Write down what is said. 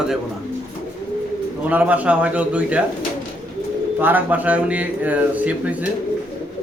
যাব না। তো ওনার বাসা হয়তো দুইটা, তো আর এক বাসায় উনি শিফট হয়েছে।